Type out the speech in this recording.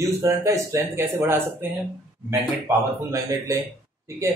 Induced current का strength कैसे बढ़ा सकते हैं? Magnet, powerful magnet लें, ठीक है।